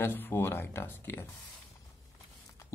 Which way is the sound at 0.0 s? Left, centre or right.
Left.